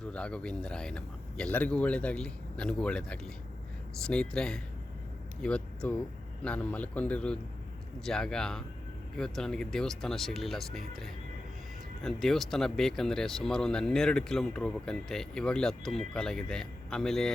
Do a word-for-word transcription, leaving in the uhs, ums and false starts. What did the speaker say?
ರಾಘವೇಂದ್ರಾಯ ನಮಃ. ಎಲ್ಲರಿಗೂ ಒಳ್ಳೆಯದಾಗಲಿ, ನನಗೂ ಒಳ್ಳೆಯದಾಗಲಿ. ಸ್ನೇಹಿತರೆ, ಇವತ್ತು ನಾನು ಮಲ್ಕೊಂಡಿರೋ ಜಾಗ, ಇವತ್ತು ನನಗೆ ದೇವಸ್ಥಾನ ಸಿಗಲಿಲ್ಲ ಸ್ನೇಹಿತರೆ. ದೇವಸ್ಥಾನ ಬೇಕಂದರೆ ಸುಮಾರು ಒಂದು ಹನ್ನೆರಡು ಕಿಲೋಮೀಟ್ರ್ ಹೋಗ್ಬೇಕಂತೆ. ಇವಾಗಲೇ ಹತ್ತು ಮುಕ್ಕಾಲಾಗಿದೆ. ಆಮೇಲೆ.